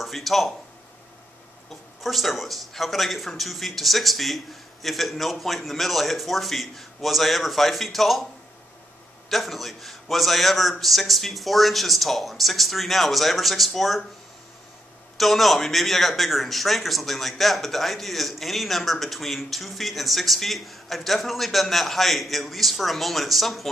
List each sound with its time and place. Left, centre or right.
0.0 s speech: centre
2.0 s a man's voice: centre
9.3 s a man's voice: centre
15.1 s a man's voice: centre